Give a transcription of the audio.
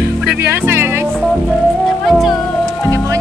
Udah biasa ya guys. Pakai ponco.